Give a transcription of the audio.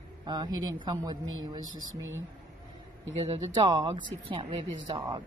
He didn't come with me. It was just me. Because of the dogs, he can't leave his dog.